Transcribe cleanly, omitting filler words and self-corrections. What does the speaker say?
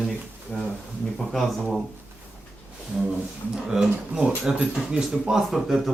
Не показывал. Ну, это технічний паспорт, это.